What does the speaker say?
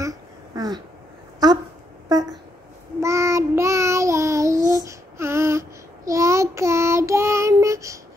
Up.